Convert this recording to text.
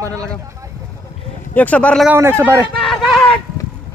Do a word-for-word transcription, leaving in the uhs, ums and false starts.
एक सौ बारह लगाओ ना, एक सौ बारह।